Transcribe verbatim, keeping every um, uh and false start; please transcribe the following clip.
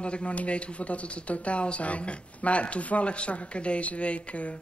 Omdat ik nog niet weet hoeveel dat het er totaal zijn. Oké. Maar toevallig zag ik er deze week... Uh,